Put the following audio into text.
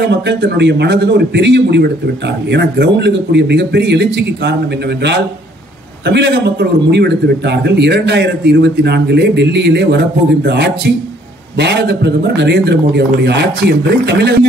மக்கள் தன்னுடைய மனதில் ஒரு பெரிய முடிவெடுத்து விட்டார்கள். ஏன்னா கிரவுண்டில் இருக்கக்கூடிய மிகப்பெரிய எழுச்சிக்கு காரணம் என்னவென்றால், தமிழக மக்கள் ஒரு முடிவெடுத்து விட்டார்கள். 2024 டெல்லியிலே வரப்போகின்ற ஆட்சி பாரத பிரதமர் நரேந்திர மோடி அவருடைய ஆட்சி என்பதை தமிழக.